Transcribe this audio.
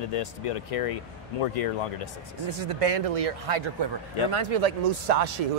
This to be able to carry more gear longer distances. And this is the Bandolier HydraQuiver. Yep. It reminds me of like Musashi, who